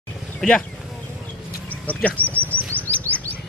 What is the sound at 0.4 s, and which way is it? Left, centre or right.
Speech, centre.